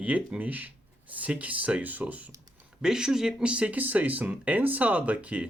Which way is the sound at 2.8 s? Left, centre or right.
Centre.